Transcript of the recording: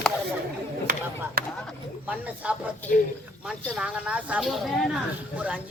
பாப்பா, மண்ணு சாப்பிட்றது மனுஷன் நாங்கன்னா சாப்பிடுறோம். ஒரு 5.